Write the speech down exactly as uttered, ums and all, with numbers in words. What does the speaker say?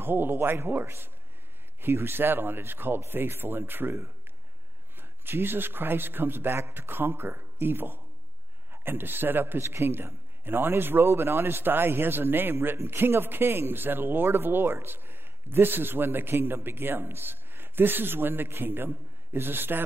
Behold, a white horse. He who sat on it is called Faithful and True. Jesus Christ comes back to conquer evil and to set up his kingdom. And on his robe and on his thigh, he has a name written, King of Kings and Lord of Lords. This is when the kingdom begins. This is when the kingdom is established.